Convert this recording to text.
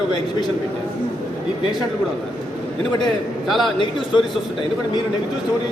ఒక ఎగ్జిబిషన్ పెట్టారు. ఈ పేషెంట్లు కూడా ఉన్నారు. ఎందుకంటే చాలా నెగిటివ్ స్టోరీస్ వస్తుంటాయి. ఎందుకంటే మీరు నెగిటివ్ స్టోరీ.